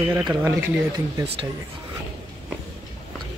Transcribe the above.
वगैरह करवाने के लिए I think best है ये।